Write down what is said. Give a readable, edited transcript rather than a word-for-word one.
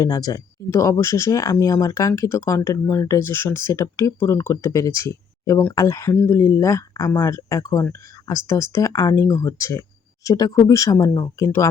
না যায়। কিন্তু অবশেষে আমি আমার কাঙ্ক্ষিত কন্টেন্ট মনিটাইজেশন সেটআপটি পূরণ করতে পেরেছি এবং আলহামদুলিল্লাহ আমার এখন আস্তে আস্তে আর্নিংও হচ্ছে। সেটা খুবই সামান্য, কিন্তু।